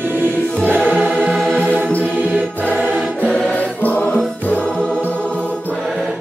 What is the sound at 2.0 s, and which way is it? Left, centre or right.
Music, right.